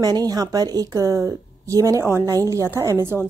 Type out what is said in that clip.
मैंने यहाँ पर एक ये मैंने ऑनलाइन लिया था अमेज़ोन।